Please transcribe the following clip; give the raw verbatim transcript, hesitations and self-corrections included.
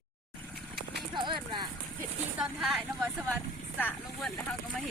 นี่เขาเอิ้นว่าเห็ดที่ตอนท้ายเนาะบ่สวรรค์สะลงเวินแล้วเขาก็มาเห็น